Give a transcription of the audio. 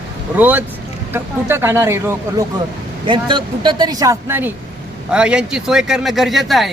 रोज कुठं खाणार हे लोक? यांचं कुठंतरी शासनाने यांची सोय करणं गरजेचं आहे.